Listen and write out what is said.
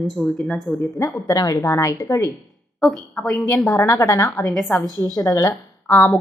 ചോദിക്കുന്ന ചോദ്യത്തിന് ഉത്തരം എഴുതാനായിട്ട് കഴിയും. ഓക്കെ, അപ്പോൾ ഇന്ത്യൻ ഭരണഘടന, അതിന്റെ സവിശേഷതകൾ, ആമുഖം.